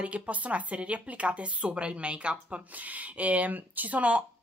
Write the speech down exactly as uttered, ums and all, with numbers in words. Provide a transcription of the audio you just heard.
Che possono essere riapplicate sopra il make up. Eh, ci sono.